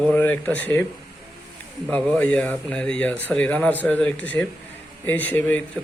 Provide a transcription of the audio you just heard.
একটা শেপ, বাবা ইয়া আপনার ইয়া সরি রানার সৈয়দের একটি শেপ। এই শেপে।